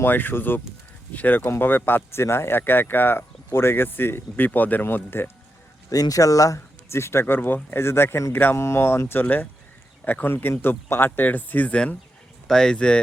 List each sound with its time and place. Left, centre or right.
0.0 s speech: left
1.5 s speech: left
2.1 s speech: left
6.1 s speech: left
8.3 s speech: left
8.5 s speech: left
9.2 s speech: left
10.2 s speech: left
11.3 s speech: left
12.5 s speech: centre